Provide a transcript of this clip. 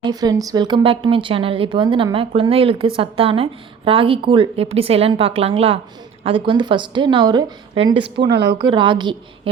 Hi friends, welcome back to my channel. இப்போ வந்து நம்ம குழந்தைகளுக்கு சத்தான ராகி கூழ் எப்படி செய்யலான்னு பார்க்கலாங்களா? அதுக்கு வந்து ஃபஸ்ட்டு நான் ஒரு 2 ஸ்பூன் அளவுக்கு ராகி.